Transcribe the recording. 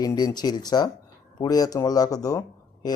Indian चेरीचा. पुढे या तुम्हाला दाखवतो. हे.